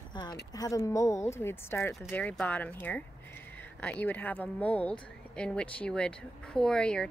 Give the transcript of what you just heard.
Have a mold. We'd start at the very bottom here. You would have a mold in which you would pour your